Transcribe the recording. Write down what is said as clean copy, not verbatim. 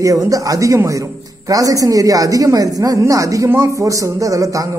Area வந்து அதிகமாயிரும். Cross section area அதிகமாயிருச்சுன்னா இன்னும் அதிகமாக ஃபோர்ஸை வந்து அதில் தாங்க.